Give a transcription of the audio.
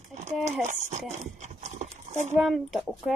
A to je hezké. Tak vám to ukážu.